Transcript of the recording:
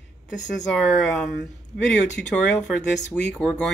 This is our video tutorial for this week. We're going